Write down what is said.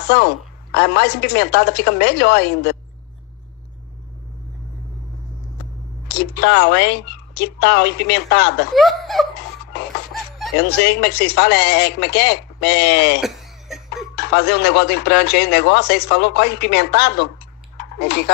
A mais empimentada fica melhor ainda. Que tal, hein? Que tal, empimentada? Eu não sei como é que vocês falam, como é que é? Fazer um negócio do implante aí, um negócio, aí você falou qual é empimentado? Aí fica.